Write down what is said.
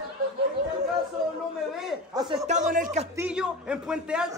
¿Es que acaso no me ve? ¿Has estado en el castillo, en Puente Alto?